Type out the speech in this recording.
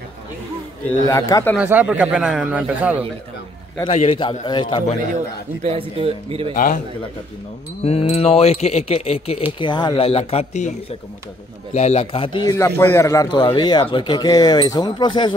La Cata no se sabe porque apenas no ha empezado. La Nayelita está buena. Un pedacito, mire, ve. ¿Ah? No, es que la Katy la puede arreglar todavía, porque es que es un proceso.